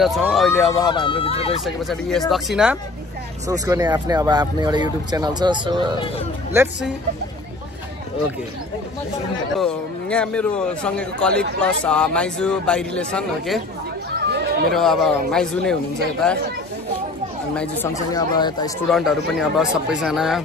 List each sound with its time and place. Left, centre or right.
0.0 s speech: centre
0.8 s speech: centre
1.6 s speech: centre
3.4 s speech: centre
6.5 s speech: centre
9.6 s speech: centre
14.2 s chatter: right
14.7 s speech: centre
17.6 s speech: centre
18.9 s speech: centre